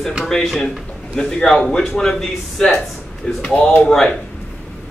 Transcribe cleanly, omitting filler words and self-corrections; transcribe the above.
Information and then figure out which one of these sets is all right.